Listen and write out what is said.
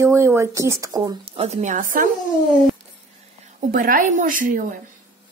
Відділила кістку від м'яса. Убираємо жили.